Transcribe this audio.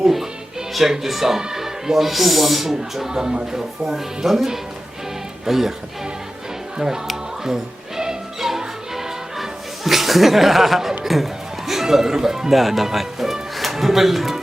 Check the sound. One, two, one, two, check the microphone. Да не. Поехали. Давай. Давай. Давай, врубай. Да, давай. Дубль.